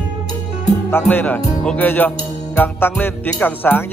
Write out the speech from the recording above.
Tăng lên rồi, ok chưa? Càng tăng lên tiếng càng sáng.